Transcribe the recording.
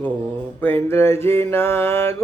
ગોપેન્દ્રજીના.